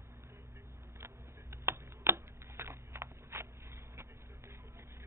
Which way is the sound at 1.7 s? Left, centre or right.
Right.